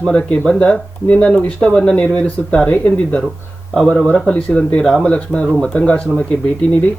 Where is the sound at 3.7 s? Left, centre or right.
Centre.